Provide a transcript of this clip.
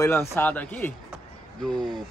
Foi lançado aqui do